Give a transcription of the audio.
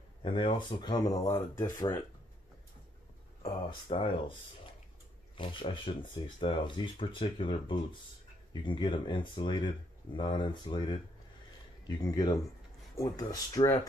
And they also come in a lot of different styles. Well, I shouldn't say styles. These particular boots, you can get them insulated, non-insulated. You can get them with the strap.